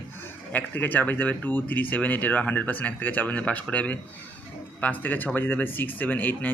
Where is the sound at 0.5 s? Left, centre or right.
Left.